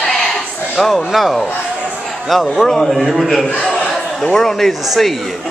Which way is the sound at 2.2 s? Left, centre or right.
Centre.